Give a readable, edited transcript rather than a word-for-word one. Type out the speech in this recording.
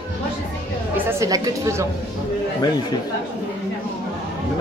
Et ça, c'est de la queue de faisan. Magnifique.